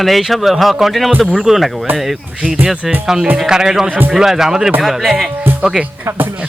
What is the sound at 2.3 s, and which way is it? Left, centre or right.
Speech, centre.